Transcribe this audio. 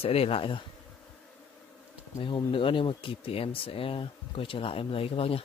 Sẽ để lại thôi. Mấy hôm nữa nếu mà kịp thì em sẽ quay trở lại em lấy các bác nhá.